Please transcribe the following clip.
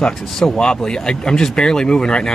Sucks, it's so wobbly. I'm just barely moving right now.